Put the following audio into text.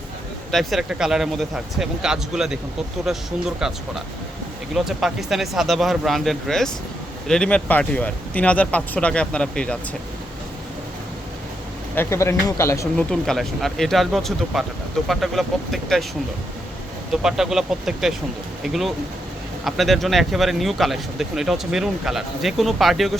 টাইপসের একটা কালারের মধ্যে থাকছে এবং কাজগুলো দেখুন কতটা সুন্দর কাজ করা। এগুলো হচ্ছে পাকিস্তানি সাদাবাহার ব্র্যান্ডের dress, readymade party wear, 3500 টাকায় আপনারা পেয়ে যাচ্ছেন। একেবারে নিউ কালেকশন, নতুন কালেকশন। আর এটা আসবে হচ্ছে দোপাট্টাটা। দোপাট্টাগুলো প্রত্যেকটাই সুন্দর, দোপাট্টাগুলো প্রত্যেকটাই সুন্দর। এগুলো আপনাদের জন্য একেবারে নিউ কালেকশন। দেখুন, এটা হচ্ছে মেরুন কালার, যে কোনো পার্টি।